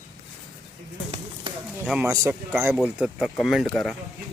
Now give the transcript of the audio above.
ह्या माशाक काय बोलतात तर कमेंट करा.